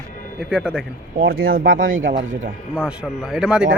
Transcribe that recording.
এই পেয়ারটা দেখেন, অরিজিনাল বাদামি কালার যেটা। মাশাআল্লাহ। এটা মাদিটা?